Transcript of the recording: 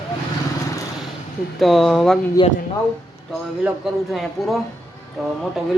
તો વાગી ગયા છે 9. તો હવે વિલોગ કરું છું અહીંયા પૂરો. તો મોટો.